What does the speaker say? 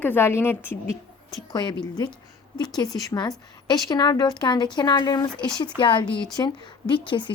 Özelliğine tik koyabildik. Dik kesişmez. Eşkenar dörtgende kenarlarımız eşit geldiği için dik kesişmez.